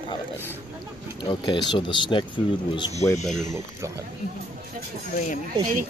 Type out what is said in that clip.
Probably. Okay, so the snack food was way better than what we thought. Very yummy.